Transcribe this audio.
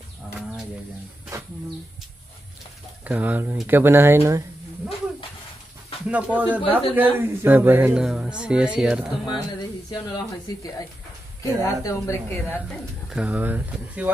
Ah, ya, ya. Cabal. ¿Y qué opinas ahí, no? No, pues, no puedo hacer nada porque es decisión. No puede hacer nada, sí, es cierto. Toman la decisión, no vamos a decir que, ay, quédate, hombre, quédate. Cabal.